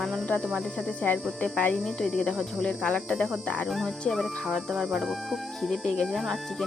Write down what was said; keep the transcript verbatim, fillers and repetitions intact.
বানানোটা তোমাদের সাথে শেয়ার করতে পারিনি। তো এদিকে দেখো ঝোলের কালারটা দেখো দারুণ হচ্ছে। এবারে খাবার দাবার বাড়বো, খুব খিদে পেয়ে গেছে জানো। আর চিকেন।